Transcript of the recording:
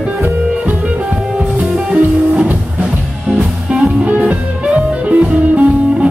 (no speech)